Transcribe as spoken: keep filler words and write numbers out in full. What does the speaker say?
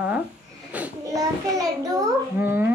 ल से लड्डू। हम्म।